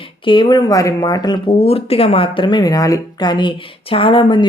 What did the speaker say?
కేవలం వారి మాటలను పూర్తిగా మాత్రమే వినాలి. కానీ చాలామంది.